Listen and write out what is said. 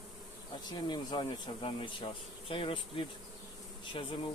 А чим їм зайнятися в даний час? Цей розплід ще зимував.